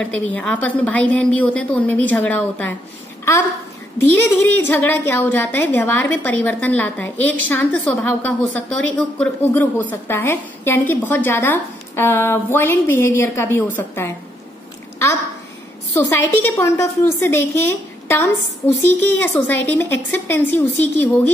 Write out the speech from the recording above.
लड़ते भी हैं, आपस में भाई बहन भी होते हैं तो उनमें भी झगड़ा होता है। अब धीरे धीरे झगड़ा क्या हो जाता है, व्यवहार में परिवर्तन लाता है। एक शांत स्वभाव का हो सकता है और एक उग्र हो सकता है, यानी कि बहुत ज्यादा वॉयलेंट बिहेवियर का भी हो सकता है। अब सोसाइटी के point of view से देखें, टर्म्स उसी की या सोसाइटी में एक्सेप्टेंसी उसी की होगी।